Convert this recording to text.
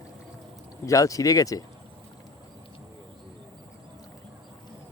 জাল ছিঁড়ে গেছে।